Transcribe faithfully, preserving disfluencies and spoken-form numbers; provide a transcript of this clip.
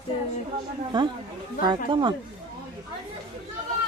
Ha? Parka mı?